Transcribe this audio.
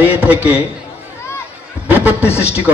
থেকে বিপত্তি সৃষ্টি।